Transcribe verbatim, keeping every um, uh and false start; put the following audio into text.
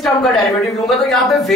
Term का derivative लूंगा तो यहाँ पे।